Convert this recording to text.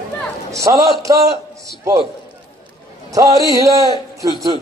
Sanatla spor, tarihle kültür.